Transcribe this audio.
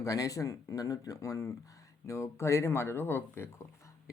ಗಣೇಶನನ್ನು ಒಂದು ಖರೀದಿ ಮಾಡಲು ಹೋಗಬೇಕು.